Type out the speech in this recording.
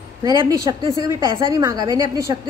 मैंने अपनी शक्तियों से कभी पैसा नहीं मांगा, मैंने अपनी शक्तियों।